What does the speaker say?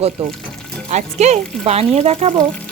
আজকে বানিয়ে দেখাবো।